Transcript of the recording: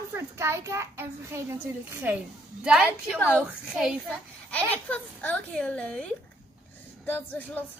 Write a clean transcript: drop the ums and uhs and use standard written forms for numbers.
Voor het kijken en vergeet natuurlijk geen duimpje omhoog te geven. En ik vond het ook heel leuk dat de slot.